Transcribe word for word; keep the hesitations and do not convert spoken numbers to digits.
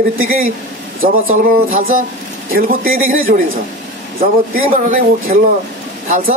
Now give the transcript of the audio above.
बित्तिकै जब चलबलाउन थाल्छ, खेलकुद त्यहीँदेखि नै जोडिन्छ। जब त्यहीँबाट नै ऊ खेल्न थाल्छ।